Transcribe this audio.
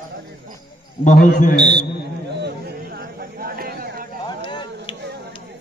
बहुत से।